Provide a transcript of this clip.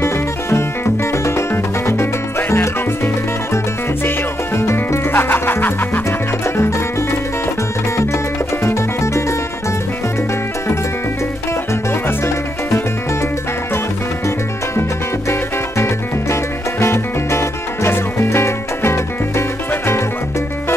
Suena Roxy, con tu sencillo. Para todas, para todas. Eso. Suena Cuba.